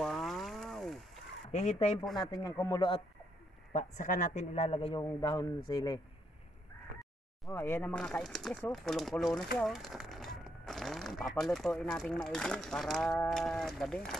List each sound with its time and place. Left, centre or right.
0.0 s a sound: centre
1.5 s a man's voice: left
2.1 s a man's voice: centre
3.7 s a man's voice: left; by 5.9 s centre
7.5 s speech: centre